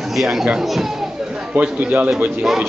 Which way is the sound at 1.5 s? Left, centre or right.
Right.